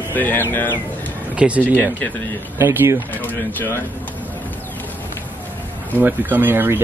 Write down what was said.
And Quesadilla. Chicken quesadilla. Thank you. I hope you enjoy. We might be coming here every day.